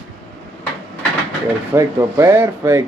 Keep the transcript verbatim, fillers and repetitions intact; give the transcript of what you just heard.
Perfecto, perfecto.